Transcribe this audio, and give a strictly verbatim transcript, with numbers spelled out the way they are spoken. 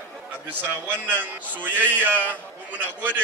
A bisa wannan soyayya, muna gode.